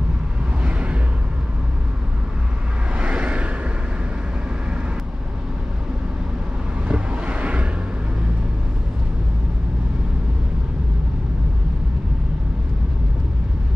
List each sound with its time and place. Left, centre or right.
0.7 s a sound: right
3.0 s vehicle: right
6.9 s vehicle: right